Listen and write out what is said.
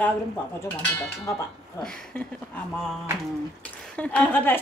Yavrum bak kocaman burada şuna bak. Aman. Arkadaş.